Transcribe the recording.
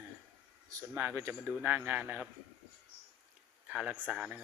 ส่วนมากก็จะมาดูหน้างานนะครับ ค่ารักษานะครับ